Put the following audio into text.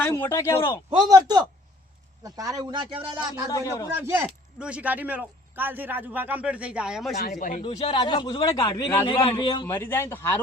મોટા કેવરો. હો મરતો. એટલે તારે ઉના કેવરા લા, તાર ભાઈનો કોણ આવશે? ડોશી કાઢી મેલો, કાલથી રાજુભા કમ્પ્લીટ થઈ જાય, એમાં શું છે? ડોશી રાજુભા પૂછવું પડે, ગાઢવી કે નહીં ગાઢવી એમ. મરી જાય ને તો હારું.